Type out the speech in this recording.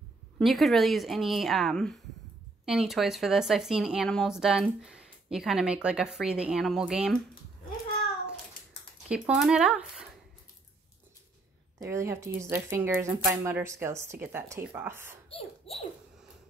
And you could really use any toys for this. I've seen animals done. You kind of make like a free the animal game. Keep pulling it off. They really have to use their fingers and fine motor skills to get that tape off.